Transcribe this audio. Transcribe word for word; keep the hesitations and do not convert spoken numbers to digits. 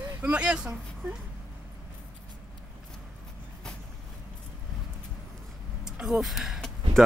Wëll mer iessen? Rof.